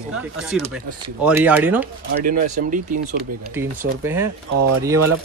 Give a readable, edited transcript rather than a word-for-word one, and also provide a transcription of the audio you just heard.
80 रुपये। और ये आर्डिनो? आर्डिनो SMD 300 रुपये का। 300 रुपये है। और ये वाला?